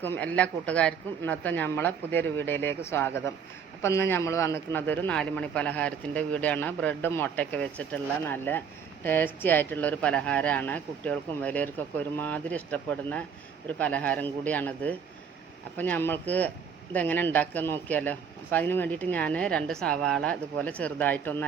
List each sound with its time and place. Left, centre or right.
0.0 s a man's voice: centre